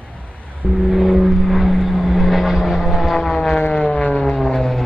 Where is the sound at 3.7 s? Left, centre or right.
Centre.